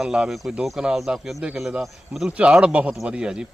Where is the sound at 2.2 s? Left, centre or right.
Right.